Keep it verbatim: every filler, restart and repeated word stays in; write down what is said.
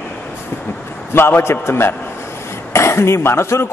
బాబా చెప్తున్నారు, నీ మనసును.